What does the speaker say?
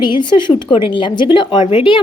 রিলসও shoot করে নিলাম, যেগুলো অলরেডি।